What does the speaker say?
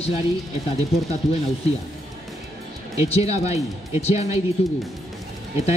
Iheslari eta deportatuen auzia. Etxera bai, etxea nahi ditugu. Eta.